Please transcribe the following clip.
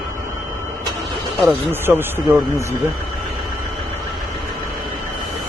Aracımız çalıştı gördüğünüz gibi.